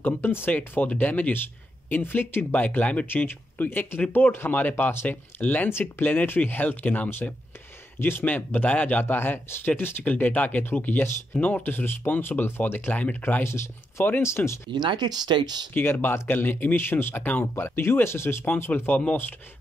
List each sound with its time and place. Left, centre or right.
0.0 s speech: left
0.5 s speech: left
5.7 s speech: left
9.0 s speech: left
13.4 s speech: left
15.7 s speech: left